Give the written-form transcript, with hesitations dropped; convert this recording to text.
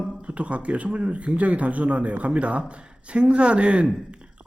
부터 갈게요. 첫 번째 굉장히 단순하네요. 갑니다. 생산은